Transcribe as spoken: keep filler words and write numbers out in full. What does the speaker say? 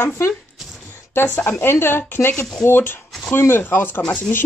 Dass am Ende Knäckebrot Krümel rauskommen. Also nicht